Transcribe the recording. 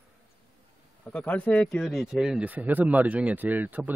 아까 갈색 계열이 제일 이제 6마리 중에 제일 첫 번째.